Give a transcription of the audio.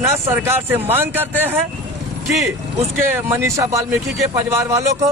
सरकार से मांग करते हैं कि उसके मनीषा वाल्मीकि के परिवार वालों को।